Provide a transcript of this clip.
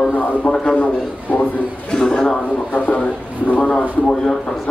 Albarka niŋ o ni Duuma Naawuni niŋ katari, Duuma Naawuni tim o yɛli ka.